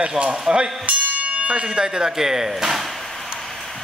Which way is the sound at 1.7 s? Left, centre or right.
Right.